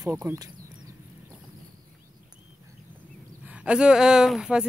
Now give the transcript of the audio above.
Vorkommt. Also, was